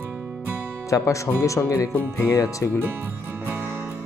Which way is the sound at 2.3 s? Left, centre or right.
Left.